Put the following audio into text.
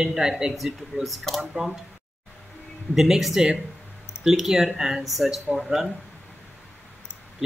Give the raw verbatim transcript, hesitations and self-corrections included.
Then type exit to close the command prompt. The next step, click here and search for run.